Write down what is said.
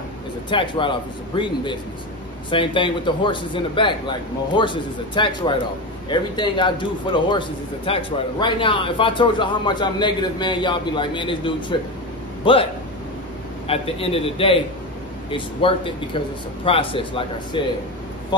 It's a tax write-off. It's a breeding business. Same thing with the horses in the back. Like, my horses is a tax write-off. Everything I do for the horses is a tax write-off. Right now, if I told y'all how much I'm negative, man, y'all be like, man, this dude tripping. But at the end of the day, it's worth it because it's a process, like I said.